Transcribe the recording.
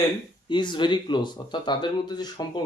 Is very close, অর্থাৎ তাদের মধ্যে যে সম্পর্ক।